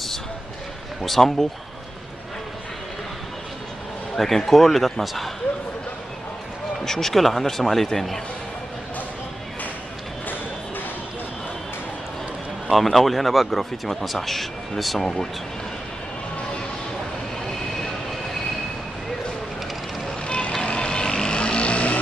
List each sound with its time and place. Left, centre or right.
1.0 s speech: centre
4.2 s speech: centre
6.8 s speech: centre
12.6 s speech: centre
20.2 s vehicle: left